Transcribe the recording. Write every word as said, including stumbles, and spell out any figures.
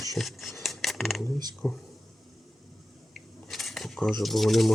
Ще англійську покажу, бо вони.